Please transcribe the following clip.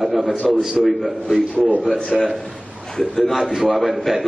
I don't know if I told the story before, but the night before I went to bed.